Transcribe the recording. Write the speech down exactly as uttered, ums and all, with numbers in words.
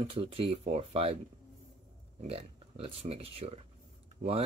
two, three, four, five. Again, let's make sure. one.